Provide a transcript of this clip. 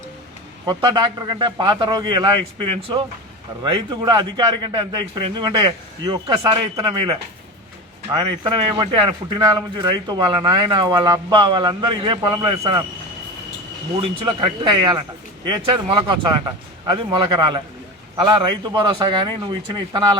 కొత్త డాక్టర్ కంటే పాత రోగి ఎలా ఎక్స్పీరియన్స్, రైతు కూడా అధికారి కంటే ఎంత ఎక్స్పీరియన్స్. ఎందుకంటే ఈ ఒక్కసారి ఇత్తనం వేయలే, ఆయన ఇత్తనం వేయబట్టి ఆయన పుట్టినాల నుంచి రైతు వాళ్ళ నాయన వాళ్ళ అబ్బా వాళ్ళందరూ ఇదే పొలంలో ఇస్తున్నారు. 3 ఇంచులో కరెక్ట్గా వేయాలంట, వేస్తే అది మొలక వచ్చాదంట, అది మొలక రాలే. అలా రైతు భరోసా కానీ నువ్వు ఇచ్చిన ఇత్తనాలు.